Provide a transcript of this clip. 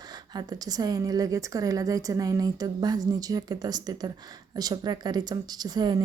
हाताच्या साहाय्याने लगेच करायला जायचं नाही, नाही तर भाजण्याची शक्यता असते. तर अशा प्रकारे चमच्याच्या साहाय्याने.